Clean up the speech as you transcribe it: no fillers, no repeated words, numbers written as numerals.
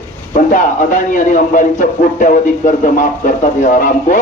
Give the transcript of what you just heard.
पण त्या अदानी आणि अंबानीचं कोट्यावधी कर्ज माफ करतात हे हरामखोर.